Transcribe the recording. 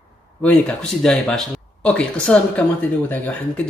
Weynkaa kusii daaya baasha. Okay, qisada markaa maanta ila wadaagay waxaan ka.